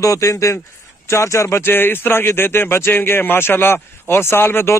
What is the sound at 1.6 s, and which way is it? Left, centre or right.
A man's voice, left.